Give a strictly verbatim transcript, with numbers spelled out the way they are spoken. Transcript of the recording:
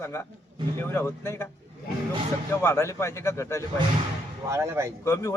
सांगा, डिलिव्हरी होत नाही का? लोकसंख्या वाढायला पाहिजे का घटायला पाहिजे? वाढायला पाहिजे. कमी.